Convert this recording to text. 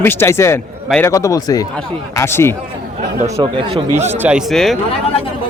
20 চাইছেন, ভাইরা কত বলছে? 80। দর্শক 120 চাইছে।